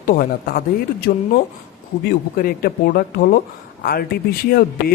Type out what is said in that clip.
হয় না, তাদের জন্য খুবই উপকারী একটা প্রোডাক্ট হলো আর্টিফিশিয়াল।